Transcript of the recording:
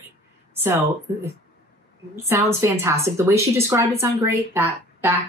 So sounds fantastic. The way she described it sounded great. That back